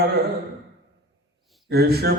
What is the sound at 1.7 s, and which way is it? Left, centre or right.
Mantra, right.